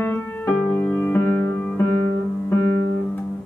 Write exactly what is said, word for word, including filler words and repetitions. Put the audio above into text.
(no speech)